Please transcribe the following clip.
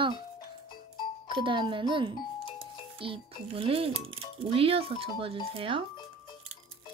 그 다음에는 이 부분을 올려서 접어주세요.